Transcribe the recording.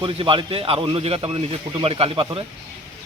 করেছি বাড়িতে, আর অন্য জায়গাতে আমাদের নিজের কুটুম বাড়ি কালীপাথরে।